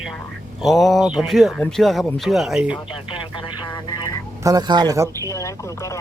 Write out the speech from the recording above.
อ๋อผมเชื่อครับผมเชื่อไอ ต่อจากทางธนาคารนะคะ ธนาคารเหรอครับ คุณเชื่องั้นคุณก็รอ